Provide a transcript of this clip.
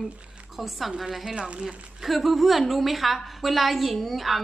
เขาสั่งอะไรให้เราเนี่ย คือเพื่อนๆรู้ไหมคะ เวลาหญิง